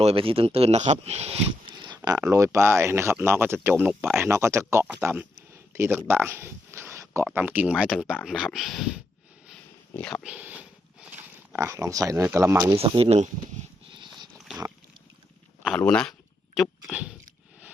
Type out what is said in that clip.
โรยไปที่ตื้นๆนะครับ โรยไปนะครับ น้องก็จะจมลงไป น้องก็จะเกาะตาม ที่ต่างๆ เกาะตามกิ่งไม้ต่างๆนะครับ นี่ครับ ลองใส่ในกระมังนี้สักนิดนึง ดูนะ จุ๊บ